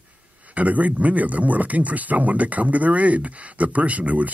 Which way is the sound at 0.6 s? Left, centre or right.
Right.